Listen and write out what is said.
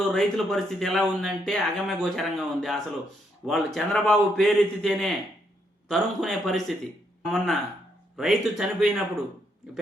రైతుల పరిస్థితి ఎలా ఉందంటే అగమ్య గోచరంగా ఉంది. అసలు వాళ్ళు చంద్రబాబు పేరెత్తితేనే తరుముకునే పరిస్థితి. మొన్న రైతు చనిపోయినప్పుడు